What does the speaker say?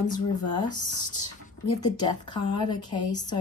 Reversed. We have the Death card, okay, so